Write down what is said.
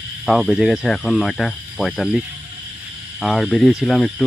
তাও বেজে গেছে এখন 9:45। আর বেরিয়েছিলাম একটু।